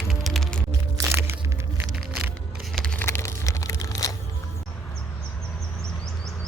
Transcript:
(no speech)